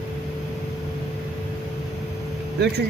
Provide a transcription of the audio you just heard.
Üçüncü.